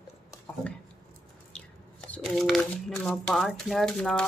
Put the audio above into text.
Okay, so ನಿಮ್ಮ ಪಾರ್ಟ್ನರ್ನ.